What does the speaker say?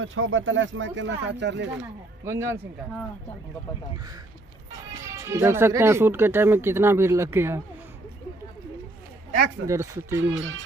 6 बतल इसमें के नशा चढ़ले। गुंजन सिंह का। हाँ, हमको पता है। देख सकते हैं शूट के टाइम में कितना भीड़ लग गया है। इधर शूटिंग हो रहा है।